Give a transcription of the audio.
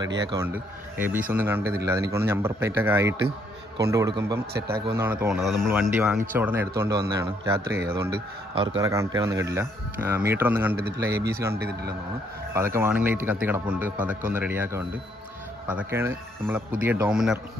റെഡിയാക്കാറുണ്ട്. ABS ഒന്നും കണ്ടിട്ടില്ല. അതെനിക്കൊന്ന് number പ്ലേറ്റൊക്കെ ആയിട്ട് കൊണ്ടു കൊടുക്കുമ്പം സെറ്റാക്കുമെന്നാണ് തോന്നുന്നത്. അത് നമ്മൾ വണ്ടി വാങ്ങിച്ച ഉടനെ എടുത്തുകൊണ്ട് വന്നതാണ്, രാത്രിയായി. അതുകൊണ്ട് അവർക്ക് വേറെ കണക്ട് ചെയ്യാനൊന്നും കിട്ടില്ല. മീറ്ററൊന്നും കണ്ടിട്ടില്ല, ABS connect ചെയ്തിട്ടില്ലെന്ന് തോന്നുന്നു. അപ്പോൾ അതൊക്കെ വാർണിംഗ് ലൈറ്റ് കത്തി കിടപ്പുണ്ട്. അപ്പോൾ അതൊക്കെ ഒന്ന് റെഡിയാക്കാറുണ്ട്. അപ്പോൾ അതൊക്കെയാണ് നമ്മളെ പുതിയ ഡോമിനർ.